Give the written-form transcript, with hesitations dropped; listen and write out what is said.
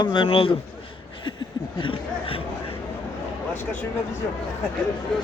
Memnun oldum. Başka şubemiz yok.